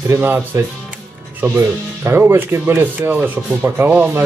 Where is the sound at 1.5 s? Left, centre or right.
Right.